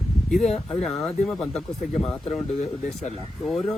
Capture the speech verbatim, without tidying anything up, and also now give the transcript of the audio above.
ഇത് അതിനാദ്യമ പന്തക്കുസ്തയ്ക്ക് മാത്രം ഉദ്ദേശിച്ചല്ല. ഓരോ.